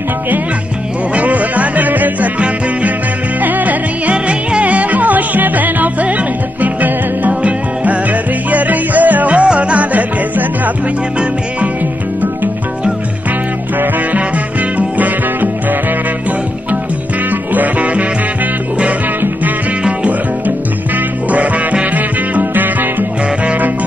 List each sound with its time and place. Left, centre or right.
1.1 s music: right
3.4 s music: right
14.8 s music: right
17.3 s music: right
21.3 s music: right